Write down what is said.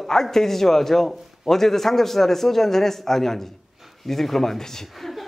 아, 돼지 좋아하죠. 어제도 삼겹살에 소주 한잔 했. 아니. 니들이 그러면 안 되지.